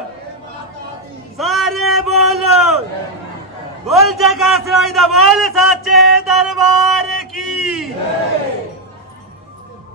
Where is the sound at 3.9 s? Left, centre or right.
Centre.